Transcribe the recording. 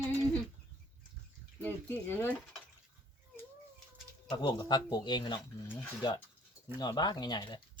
ม ยังกินเลย ผักบุ้งกับผักปลูกเองพี่น้องสุดยอด ยอดบ้านใหญ่ๆเลย